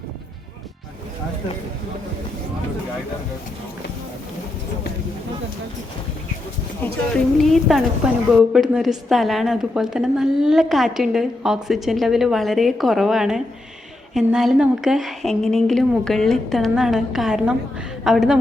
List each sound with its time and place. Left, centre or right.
7.5 s a woman's voice: centre